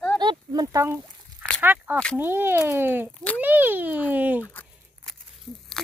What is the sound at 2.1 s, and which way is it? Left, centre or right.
Speech, right.